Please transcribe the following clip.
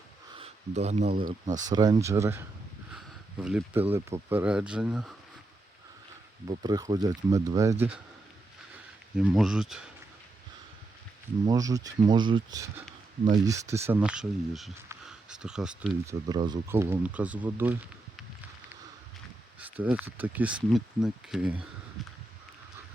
Догнали нас рейнджери, вліпили попередження, бо приходять медведі і можуть наїстися нашої їжі. Ось така стоїть одразу колонка з водою. Стоять такі смітники.